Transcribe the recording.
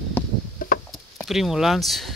Primul lanț.